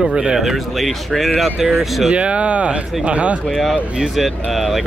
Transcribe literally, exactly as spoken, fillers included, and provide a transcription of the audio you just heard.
Yeah, Over there. There's a lady stranded out there, so Yeah. that thing made Uh-huh. its way out. We use it uh, like.